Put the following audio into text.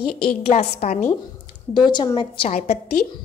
ये 1 ग्लास पानी, 2 चम्मच चाय पत्ती।